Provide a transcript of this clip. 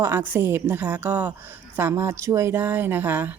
อักเสบนะคะ ก็สามารถช่วยได้นะคะ